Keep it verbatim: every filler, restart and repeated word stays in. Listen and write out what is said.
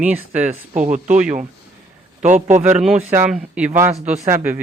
Місце споготую, то повернуся і вас до себе.